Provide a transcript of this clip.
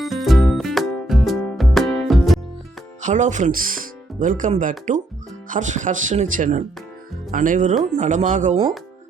Hello friends, welcome back to Harshini channel. அனைவரும் நலமாகவும்